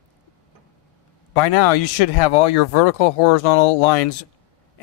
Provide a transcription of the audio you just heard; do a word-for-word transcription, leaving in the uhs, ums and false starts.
By now, you should have all your vertical, horizontal lines.